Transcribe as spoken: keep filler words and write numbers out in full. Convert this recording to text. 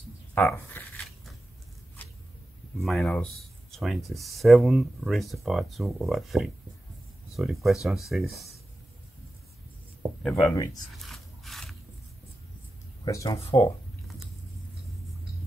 Half minus twenty-seven raised to power two over three. So the question says evaluate. Question four.